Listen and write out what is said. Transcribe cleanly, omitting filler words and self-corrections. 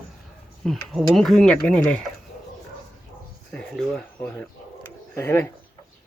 ของผมคือแงดกันนี่เลย ดู โอ้ย เห็นไหม